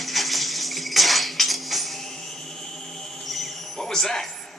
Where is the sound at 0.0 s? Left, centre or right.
Centre.